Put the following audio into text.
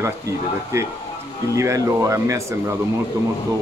Partite, perché il livello a me è sembrato molto molto